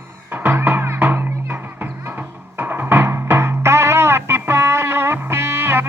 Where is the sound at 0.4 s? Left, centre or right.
Right.